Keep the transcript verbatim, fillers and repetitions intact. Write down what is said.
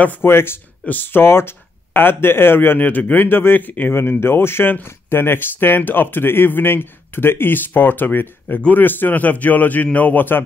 Earthquakes start at the area near the Grindavik, even in the ocean, then extend up to the evening to the east part of it. A good student of geology know what I'm